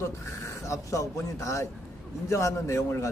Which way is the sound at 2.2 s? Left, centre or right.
Left.